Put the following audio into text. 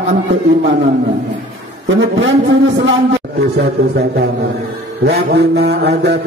Keimanannya. Kemudian ciri selanjutnya dosa-dosa kami. Wa qina.